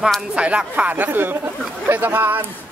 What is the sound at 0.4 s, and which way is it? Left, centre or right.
Speech, centre.